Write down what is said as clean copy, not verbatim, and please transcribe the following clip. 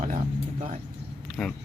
แล้วเรียบร้อย ครับ